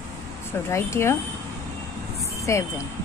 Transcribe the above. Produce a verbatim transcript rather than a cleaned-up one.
So write here seven.